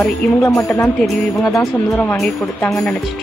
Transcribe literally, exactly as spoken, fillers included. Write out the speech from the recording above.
இவங்கள மட்டும் தான் தெரியும், இவங்க தான் சுதந்திரம் வாங்கி கொடுத்தாங்கன்னு நினச்சிட்டு.